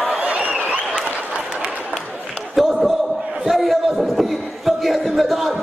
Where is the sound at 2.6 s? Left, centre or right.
Centre.